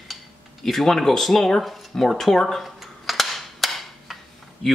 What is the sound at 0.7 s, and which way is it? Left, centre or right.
Speech, centre.